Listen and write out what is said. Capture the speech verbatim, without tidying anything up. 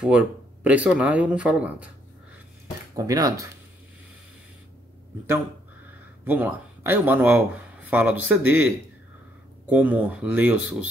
For pressionar, eu não falo nada. Combinado? Então, vamos lá. Aí o manual fala do C D, como ler os, os